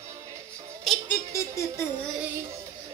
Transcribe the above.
ติดติดติดติดติด